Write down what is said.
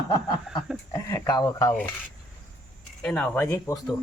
খাবো খাবো। এ নাও ভাজি পোস্ত।